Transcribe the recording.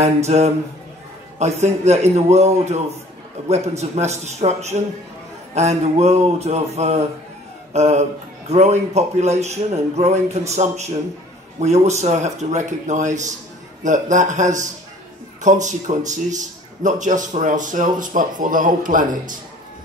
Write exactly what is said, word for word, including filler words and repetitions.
And um, I think that in the world of weapons of mass destruction and the world of uh, uh, growing population and growing consumption, we also have to recognize that that has consequences, not just for ourselves, but for the whole planet.